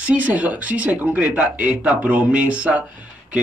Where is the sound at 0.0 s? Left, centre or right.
Right.